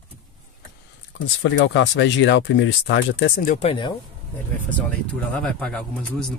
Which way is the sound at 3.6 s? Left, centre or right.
Centre.